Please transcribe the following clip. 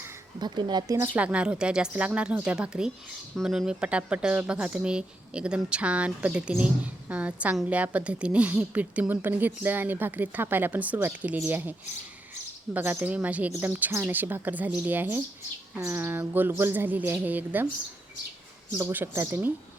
भाकरी मला तीनच लागणार होत्या, जास्त लागणार नव्हत्या भाकरी, म्हणून मी पटापट बघा तुम्ही एकदम छान पद्धतीने चांगल्या पद्धतीने पीठ तिंबून पण घेतलं आणि भाकरी थापायला पण सुरुवात केलेली आहे. बघा तुम्ही, माझी एकदम छान अशी भाकर झालेली आहे, गोल गोल झालेली आहे एकदम, बघू शकता तुम्ही.